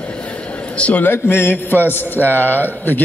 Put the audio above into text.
So let me first begin.